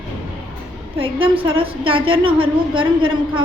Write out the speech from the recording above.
તો એકદમ સરસ ગાજરનો હલવો ગરમ ગરમ ખાવ.